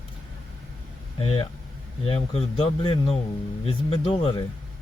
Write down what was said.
Я йому кажу: "Да блін, ну візьми долари".